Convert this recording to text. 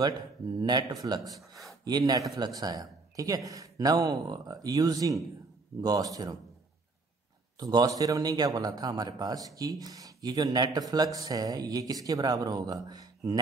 But net flux, ये net flux आया, ठीक है। Now using Gauss theorem, तो गॉस थ्योरम ने क्या बोला था हमारे पास कि ये जो नेट फ्लक्स है ये किसके बराबर होगा?